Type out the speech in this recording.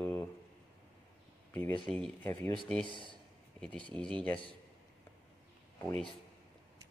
Previously have used this, it is easy, just pull it.